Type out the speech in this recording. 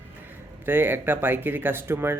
তাই একটা পাইকারি কাস্টমার।